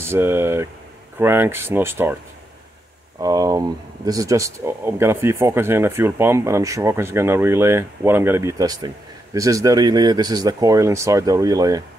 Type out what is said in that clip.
Cranks no start. This is just, I'm gonna be focusing on the fuel pump, and I'm focusing on the relay, what I'm gonna be testing. This is the relay, this is the coil inside the relay.